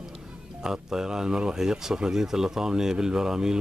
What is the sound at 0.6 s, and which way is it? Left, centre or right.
Speech, centre.